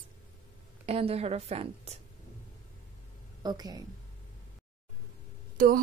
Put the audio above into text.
And the Hierophant. Okay. तो।